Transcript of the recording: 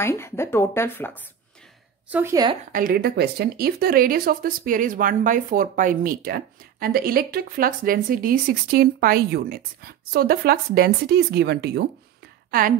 Find the total flux. So here I'll read the question. If the radius of the sphere is 1 by 4 pi meter and the electric flux density is 16 pi units. So the flux density is given to you and